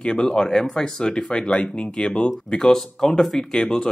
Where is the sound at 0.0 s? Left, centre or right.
Centre.